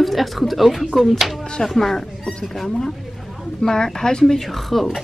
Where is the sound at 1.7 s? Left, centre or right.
Centre.